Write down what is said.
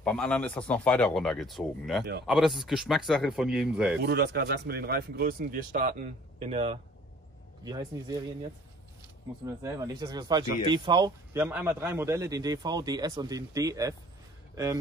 Beim anderen ist das noch weiter runtergezogen, ne? Ja. Aber das ist Geschmackssache von jedem selbst. Wo du das gerade sagst mit den Reifengrößen, wir starten in der, wie heißen die Serien jetzt? Ich muss mir das selber nicht, dass ich das falsch sage. DV. Wir haben einmal drei Modelle, den DV, DS und den DF.